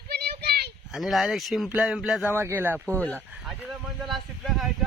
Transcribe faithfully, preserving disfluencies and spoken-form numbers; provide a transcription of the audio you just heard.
आणि डायरेक्ट शिंपल्या विंपल्या जमा केला फुल. आजीचा म्हणजे आज शिपल्या खायच्या.